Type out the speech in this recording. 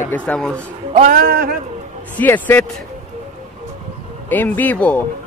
Aquí estamos. CIESET en vivo.